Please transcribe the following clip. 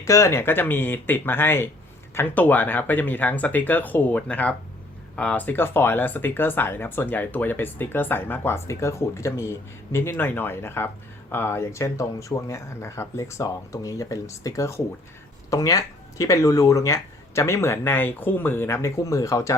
เกอร์เนี่ยก็จะมีติดมาให้ทั้งตัวนะครับ ก็จะมีทั้งสติกเกอร์ขูดนะครับ สติกเกอร์ฟอยล์และสติกเกอร์ใสนะครับ ส่วนใหญ่ตัวจะเป็นสติกเกอร์ใสมากกว่าสติกเกอร์ขูดก็จะมีนิดๆหน่อยๆนะครับ อย่างเช่นตรงช่วงเนี้ยนะครับเลข 2 ตรงนี้จะเป็นสติกเกอร์ขูด ตรงเนี้ยที่เป็นรูๆตรงเนี้ยจะไม่เหมือนในคู่มือนะครับ ในคู่มือเขาจะ